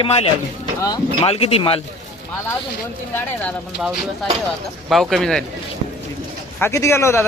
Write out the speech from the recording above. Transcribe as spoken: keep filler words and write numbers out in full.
माल आहे अजून? माल किती माल? मला अजून दोन तीन गाड्या आहेत दादा, पण भाव दिवस आले हो आता. भाव कमी झाले. हा किती गेला हो दादा?